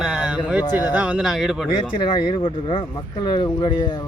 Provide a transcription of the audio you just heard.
முயற்சியில் தான் வந்து நாங்கள் ஈடுபட்டு முயற்சியில் நாங்கள் ஈடுபட்டிருக்கிறோம். மக்கள் உங்களுடைய.